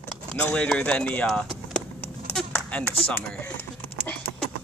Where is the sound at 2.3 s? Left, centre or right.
Centre.